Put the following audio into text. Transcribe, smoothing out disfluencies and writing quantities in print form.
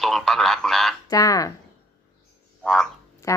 ตรงปักหลักนะ จ้า ครับ จ้